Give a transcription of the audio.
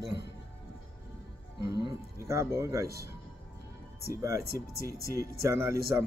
Bon. Li ka bon, guys. Ti analiz sa.